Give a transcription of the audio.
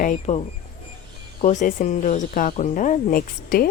అయిపోవు. కోసేసిన రోజు కాకుండా నెక్స్ట్ డే.